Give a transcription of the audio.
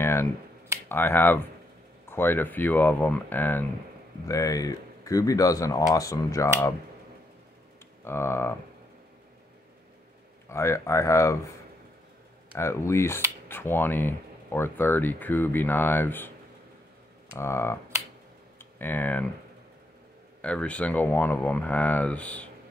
And I have quite a few of them, and Kubey does an awesome job. I have at least 20 or 30 Kubey knives, and every single one of them has